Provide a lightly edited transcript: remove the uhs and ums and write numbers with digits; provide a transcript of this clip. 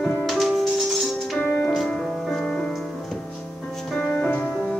(no speech)